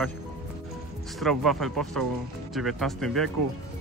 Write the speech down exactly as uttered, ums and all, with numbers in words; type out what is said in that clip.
Stroopwafel powstał w dziewiętnastym wieku.